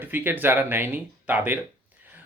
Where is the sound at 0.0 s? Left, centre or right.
Right.